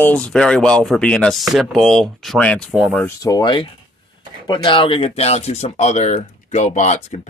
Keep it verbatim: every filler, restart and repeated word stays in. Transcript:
Very well for being a simple Transformers toy. But now we're gonna get down to some other GoBots.